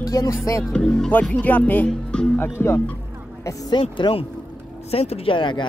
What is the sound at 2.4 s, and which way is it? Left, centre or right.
Speech, left.